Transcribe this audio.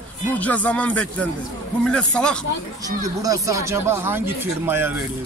Bunca zaman beklendi. Bu millet salak mı? Şimdi burası acaba hangi firmaya verildi?